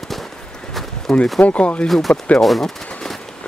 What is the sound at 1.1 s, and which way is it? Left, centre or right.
Speech, centre.